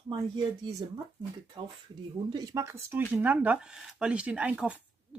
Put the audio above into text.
Mal hier diese Matten gekauft für die Hunde. Ich mache es durcheinander, weil ich den Einkauf